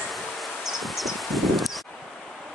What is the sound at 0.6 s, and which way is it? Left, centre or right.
Rustling leaves, centre.